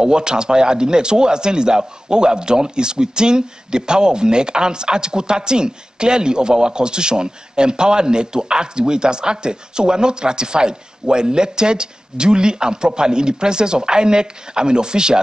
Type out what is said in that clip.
Or what transpired at the NEC. So what we are saying is that what we have done is within the power of NEC, and Article 13 clearly of our Constitution empower NEC to act the way it has acted. So we are not ratified. We are elected duly and properly in the presence of INEC, I mean officials.